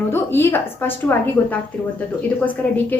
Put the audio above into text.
ಅನ್ನೋದು ಈಗ ಸ್ಪಷ್ಟವಾಗಿ ಗೊತ್ತಾಗ್ತಿರುವಂತದ್ದು. ಇದಕ್ಕೋಸ್ಕರ ಡಿ.ಕೆ.